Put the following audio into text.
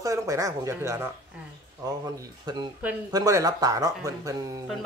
เคยลงไปนาผมจักเทื่อเนาะ อ๋อ เพิ่นบ่ได้หลับตาเนาะ เพิ่น เพิ่นบ